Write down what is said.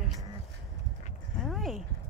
Hi.